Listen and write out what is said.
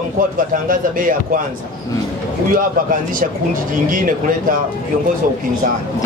Mkoa tukatangaza bei ya kwanza. Huyu hapa akaanzisha kundi jingine kuleta viongozi wa upinzani.